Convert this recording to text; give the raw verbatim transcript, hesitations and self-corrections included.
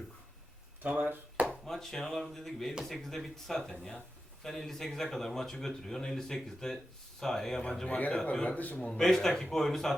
Tamer. Maç Şenol abi dediği gibi elli sekizde bitti zaten ya. Sen elli sekize kadar maçı götürüyorsun. elli sekizde sahaya yabancı madde Ne gerek var atıyorsun. kardeşim onlara ya? beş dakika oyunu zaten.